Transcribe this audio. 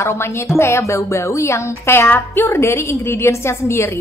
Aromanya itu kayak bau-bau yang kayak pure dari ingredientsnya sendiri.